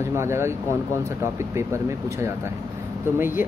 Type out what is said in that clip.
में आ जाएगा कि कौन कौन सा टॉपिक पेपर में पूछा जाता है। तो मैं ये